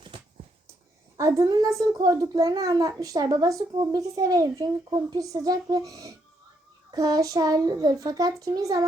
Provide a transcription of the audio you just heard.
Adını nasıl koyduklarını anlatmışlar. Babası kumpiri severim çünkü kumpir sıcak ve kaşarlıdır. Fakat kimi zaman